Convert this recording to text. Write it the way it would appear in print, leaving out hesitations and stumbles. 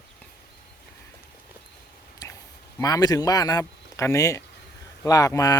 มาไม่ถึงบ้านนะครับ คันนี้ ลากมา